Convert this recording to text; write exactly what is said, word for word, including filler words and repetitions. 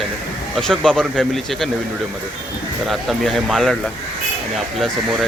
Channel Ashok Babar फॅमिलीच्या एका नवीन व्हिडिओमध्ये. तर आता मी आहे मालाडला आणि आपल्यासमोर आहे.